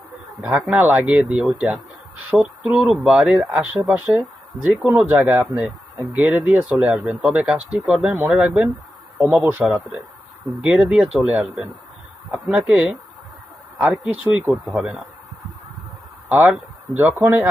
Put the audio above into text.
ঢাকনা লাগিয়ে দিয়ে ওইটা শত্রুর বাড়ির আশেপাশে যে কোনো জায়গায় আপনি গেড়ে দিয়ে চলে আসবেন। তবে কাজটি করবেন, মনে রাখবেন, অমাবস্যা রাত্রে গেড়ে দিয়ে চলে আসবেন। আপনাকে আর কিছুই করতে হবে না। আর যখনই